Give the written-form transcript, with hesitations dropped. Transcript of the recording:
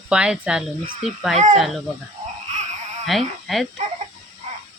पाय चालू, नुसती पाय चालू बघा. हाय आहेत.